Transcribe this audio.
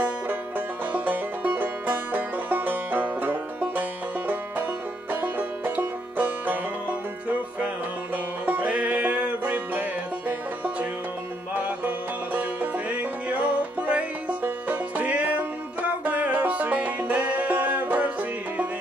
Come to fount of every blessing, tune my heart to sing your praise. Strength of mercy never ceasing.